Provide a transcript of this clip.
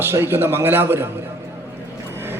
ആശ്രയിക്കുന്ന മംഗലാപുരം.